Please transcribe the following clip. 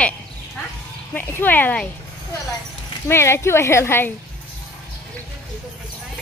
แม่ช่วยอะไร ช่วยอะไร แม่แล้วช่วยอะไร